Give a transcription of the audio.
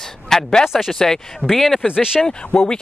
At best, I should say, be in a position where we